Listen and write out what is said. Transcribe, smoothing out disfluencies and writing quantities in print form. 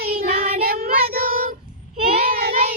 ನಾಡೆಮ್ಮದು ಹೇಳಲೈ.